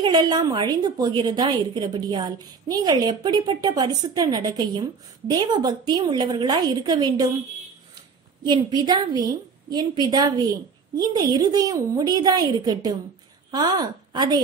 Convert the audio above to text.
எல்லாம் அழிந்து போகிறதா இருக்கிறபடியால் நீங்கள் எப்படிப்பட்ட பரிசுத்த நடக்கையும் தேவ பக்தியும் உள்ளவர்களாய் இருக்க வேண்டும். என் பிதாவே, என் பிதாவே, இந்த இருதயம் உம்முடையதா இருக்கட்டும். அதை